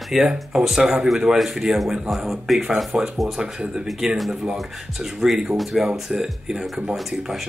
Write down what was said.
Yeah, I was so happy with the way this video went. Like, I'm a big fan of fight sports, like I said at the beginning of the vlog, so it's really cool to be able to, you know, combine two passions.